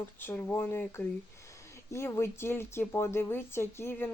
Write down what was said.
червоної ікри. І ви тільки подивіться, який він.